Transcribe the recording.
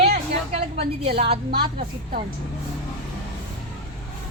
ಕೆಳಗೆ ಬಂದಿದೆಯಲ್ಲ, ಅದು ಮಾತ್ರ ಸುತ್ತ ಒಂಚೂರು.